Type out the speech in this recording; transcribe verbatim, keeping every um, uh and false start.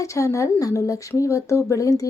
Channel. ನಾನು ಲಕ್ಷ್ಮಿ. ಇವತ್ತು ಬೆಳಗಿನ.